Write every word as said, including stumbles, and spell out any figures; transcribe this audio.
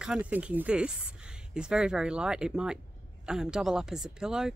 Kind of thinking this is very, very light. It might um, double up as a pillow.